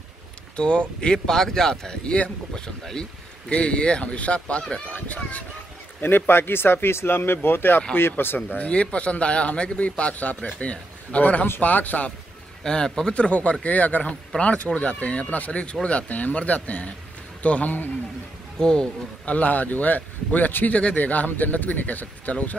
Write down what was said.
तो ये पाक जात है, ये हमको पसंद आई कि ये हमेशा पाक रहता है इंसान से। यानी पाकी साफी इस्लाम में बहुत है, आपको ये पसंद आया? ये पसंद आया हमें कि भाई पाक साफ रहते हैं। अगर हम पाक साफ पवित्र होकर के अगर हम प्राण छोड़ जाते हैं, अपना शरीर छोड़ जाते हैं, मर जाते हैं, तो हमको अल्लाह जो है कोई अच्छी जगह देगा। हम जन्नत भी नहीं कह सकते, चलो उसे।